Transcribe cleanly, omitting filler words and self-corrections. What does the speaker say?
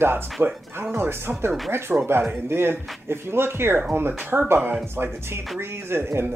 Dots, but I don't know, there's something retro about it. And then if you look here on the turbines, like the T3s and